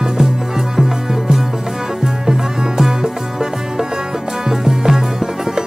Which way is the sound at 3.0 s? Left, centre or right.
Centre.